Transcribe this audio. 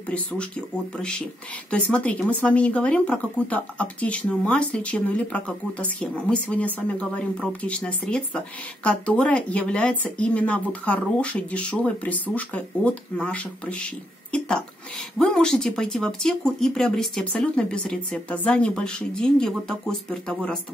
Присушки от прыщей. То есть, смотрите, мы с вами не говорим про какую-то аптечную мазь лечебную или про какую-то схему. Мы сегодня с вами говорим про аптечное средство, которое является именно вот хорошей, дешевой присушкой от наших прыщей. Итак, вы можете пойти в аптеку и приобрести абсолютно без рецепта за небольшие деньги вот такой спиртовой раствор.